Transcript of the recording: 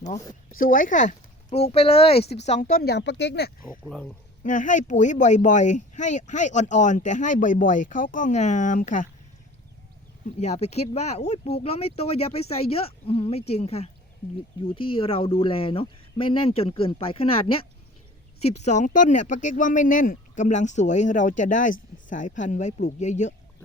เนาะสวยค่ะ ปลูกไปเลย12ต้นอย่างป้าเก๊กเนี่ย หกลัง นะให้ปุ๋ยบ่อยๆ ให้อ่อนๆ แต่ให้บ่อยๆ เขาก็งามค่ะ อย่าไปคิดว่าอุ้ยปลูกแล้วไม่โตอย่าไปใส่เยอะไม่จริงค่ะ อยู่ที่เราดูแลเนาะไม่แน่นจนเกินไปขนาดเนี้ย12ต้นเนี่ยป้าเก๊กว่าไม่แน่นกำลังสวยเราจะได้สายพันธุ์ไว้ปลูกเยอะๆ